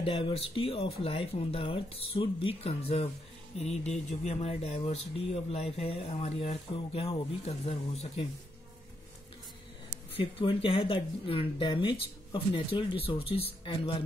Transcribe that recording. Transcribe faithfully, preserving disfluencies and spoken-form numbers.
Diversity of life on the earth should be conserve, यानी जो भी हमारा diversity of life है हमारी अर्थ पे, वो क्या है, वो भी कंजर्व हो सके। फिफ्थ पॉइंट क्या है? The damage of natural resources environment.